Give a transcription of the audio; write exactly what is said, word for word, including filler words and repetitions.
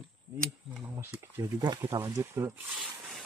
Ini memang masih kecil juga. Kita lanjut ke.